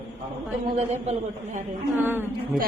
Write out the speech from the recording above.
మూగ దెబ్బలు కొట్టినారు.